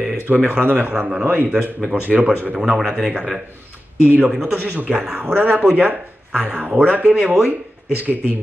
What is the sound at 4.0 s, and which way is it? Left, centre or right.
Speech, right.